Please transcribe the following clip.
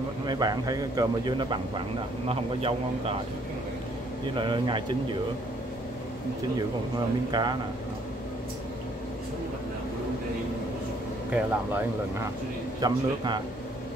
Mấy bạn thấy cái cơm ở dưới nó bằng phẳng nè, nó không có dấu ngón tay. Với lại ngay chính giữa còn miếng cá nè. Ok, làm lại một lần ha, chấm nước ha.